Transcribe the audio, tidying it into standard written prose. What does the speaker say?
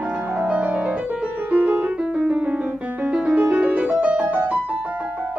(no speech)